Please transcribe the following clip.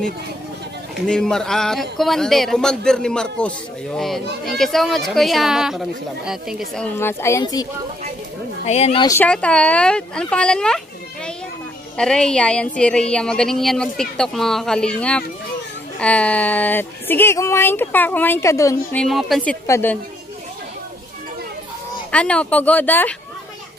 Ni Commander. Commander ni Marcos. Ayun. Ayan. Thank you so much, Kuya. Maraming salamat, maraming salamat. Thank you so much. Ayan, oh, shout out. Anong pangalan mo? Rhea po. Rhea. Ayan si Rhea. Magaling yan mag-TikTok, mga kalingap. At sige, kumain ka pa. Kumain ka dun. May mga pansit pa dun. Ano, pagoda?